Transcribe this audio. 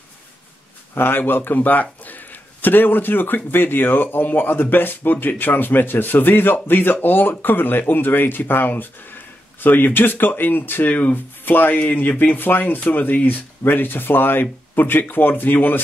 Hi, welcome back. Today I wanted to do a quick video on what are the best budget transmitters. So these are all currently under £80. So you've just got into flying, you've been flying some of these ready to fly budget quads and you want to